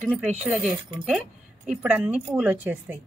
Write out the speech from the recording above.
ఫ్రెష్గా చేసుకుంటే ఇప్పుడు అన్ని పూలు వచ్చేస్తాయి.